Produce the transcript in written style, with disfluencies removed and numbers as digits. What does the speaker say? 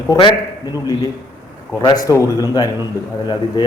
കുറേ ഇതിന്റെ ഉള്ളിൽ കുറേ സ്റ്റോറികളും കാര്യങ്ങളുണ്ട്. അതല്ലാതെ ഇത്.